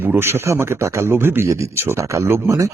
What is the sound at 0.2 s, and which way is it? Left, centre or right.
Speech, right.